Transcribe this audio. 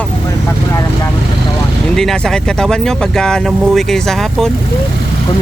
Pag naramdaman sa katawan. Hindi nasakit katawan nyo pag umuwi kayo sa hapon?